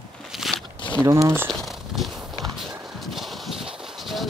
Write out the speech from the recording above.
Needle nose.